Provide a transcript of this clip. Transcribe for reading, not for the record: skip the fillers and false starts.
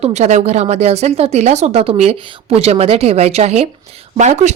तुमच्या देवघरामध्ये असेल तर तिला सुद्धा तुम्ही पूजेमध्ये ठेवायचे आहे. बाळकृष्ण.